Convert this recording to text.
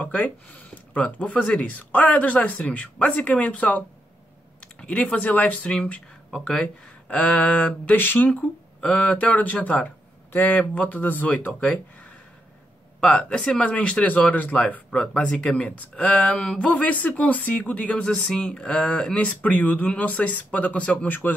Ok? Pronto, vou fazer isso. Hora das live streams. Basicamente, pessoal, irei fazer live streams, ok? Das 5 até a hora de jantar. Até volta das 8, ok? Pá, deve ser mais ou menos 3 horas de live, pronto, basicamente. Vou ver se consigo, digamos assim, nesse período, não sei se pode acontecer algumas coisas.